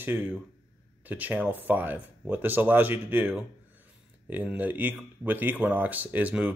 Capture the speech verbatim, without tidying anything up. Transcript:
Two to channel five. What this allows you to do in the with Equinox is move